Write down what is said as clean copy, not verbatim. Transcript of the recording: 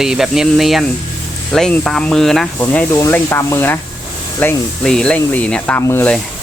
หรี่แบบเนียนๆ เร่งตามมือนะ ผมจะให้ดูเร่งตามมือนะ เร่งหรี่เร่งหรี่เนี่ยตามมือเลย